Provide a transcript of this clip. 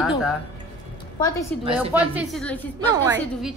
Ah, tá. Pode ter sido eu, pode ter sido Letícia, pode ter sido o Vitor.